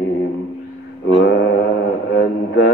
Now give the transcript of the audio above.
Wa anta.